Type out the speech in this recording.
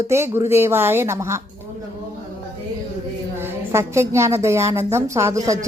గురుదేవాయ నమః. సత్యజ్ఞాన దయానందం సాధు.